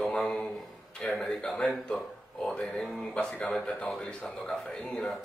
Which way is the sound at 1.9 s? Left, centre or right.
Left.